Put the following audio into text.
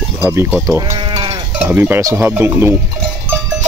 Rabinho cotó. O rabinho parece o rabo de um.